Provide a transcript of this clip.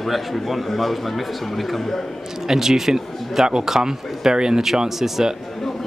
We actually want, and Mo was magnificent when he came on. And do you think that will come, burying the chances that